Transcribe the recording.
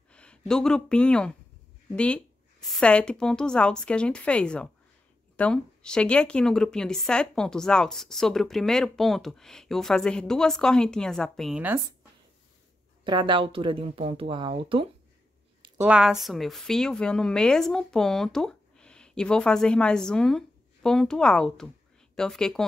do grupinho de 7 pontos altos que a gente fez, ó. Então, cheguei aqui no grupinho de 7 pontos altos, sobre o primeiro ponto, eu vou fazer duas correntinhas apenas, pra dar a altura de um ponto alto. Laço meu fio, venho no mesmo ponto e vou fazer mais um ponto alto. Então, fiquei com